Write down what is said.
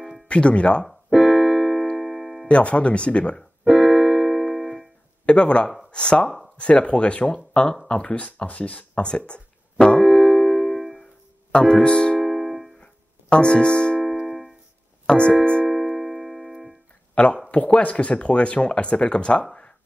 Puis Do mi la, et enfin Do mi si bémol. Et ben voilà, ça, c'est la progression 1, 1 plus, 1, 6, 1, 7. 1, 1 plus, 1, 6, 1, 7. Alors, pourquoi est-ce que cette progression, elle s'appelle comme ça?